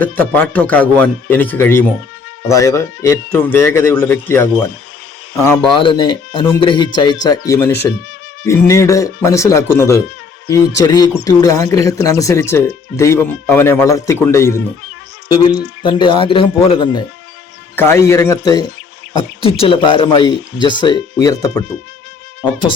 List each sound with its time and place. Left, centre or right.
0.0 s speech: centre
5.7 s speech: centre
15.8 s speech: centre